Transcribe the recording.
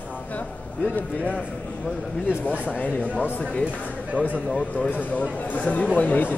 Ja. Irgendwer will das Wasser rein und Wasser geht, da ist ein Not, da ist ein Not, es sind überall Nähte.